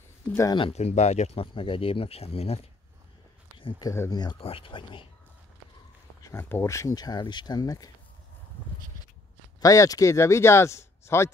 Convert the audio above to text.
De nem tűnt bágyatnak, meg egyébnek, semminek. Sem köhögni akart, vagy mi. És már por sincs, hál' Istennek. Fejecskédre vigyázz! Hagyd.